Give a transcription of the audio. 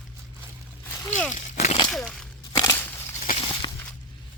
นี่ไงไม่ใช่เหรอ?